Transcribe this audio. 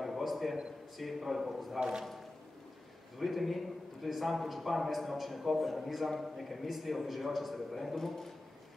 Gostje, vsi prav lepo pozdravljeni. Dovolite mi, da tudi sam kot župan Mestne občine Koper nanizam nekaj misli o bližajočem se referendumu.